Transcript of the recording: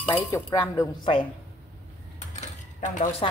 70 gram đường phèn. Trong đậu xanh.